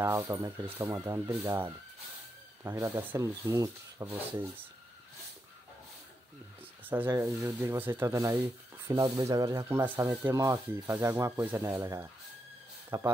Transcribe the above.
Também que eles estão mandando, obrigado. Nós agradecemos muito a vocês. Essas ajudinhas que vocês estão dando aí, no final do mês agora já começar a meter mão aqui, fazer alguma coisa nela já. Tá.